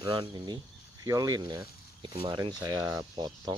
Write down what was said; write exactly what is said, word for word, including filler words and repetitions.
Ini violin ya. Ini kemarin saya potong.